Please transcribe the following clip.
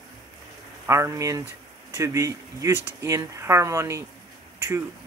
Are meant to be used in harmony to